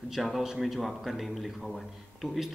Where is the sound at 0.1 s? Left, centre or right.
Centre.